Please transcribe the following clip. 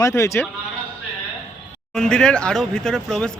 হয়েছে। মন্দিরের আরও ভিতরে প্রবেশ।